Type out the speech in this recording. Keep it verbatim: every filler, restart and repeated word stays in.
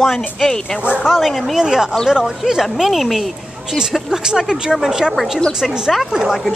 One eight, and we're calling Amelia a little, she's a mini-me. She looks like a German Shepherd. She looks exactly like a